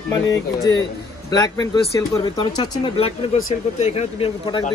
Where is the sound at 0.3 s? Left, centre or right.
Centre.